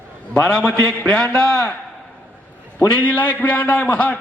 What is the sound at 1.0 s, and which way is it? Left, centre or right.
Speech, centre.